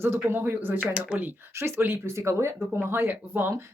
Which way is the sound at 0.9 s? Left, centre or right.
Centre.